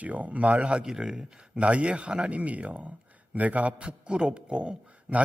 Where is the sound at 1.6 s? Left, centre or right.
Right.